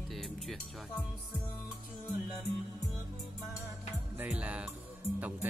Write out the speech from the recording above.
Thì em chuyển cho anh. Đây là tổng.